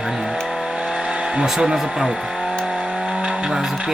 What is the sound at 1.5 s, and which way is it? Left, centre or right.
Speech, centre.